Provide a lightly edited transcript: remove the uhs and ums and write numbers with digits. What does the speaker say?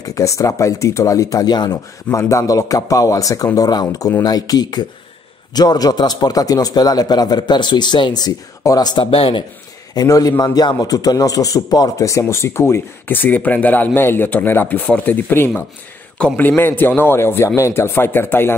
Che strappa il titolo all'italiano mandandolo KO al secondo round con un high kick. Giorgio trasportato in ospedale per aver perso i sensi, ora sta bene e noi gli mandiamo tutto il nostro supporto e siamo sicuri che si riprenderà al meglio e tornerà più forte di prima. Complimenti e onore ovviamente al fighter thailandese.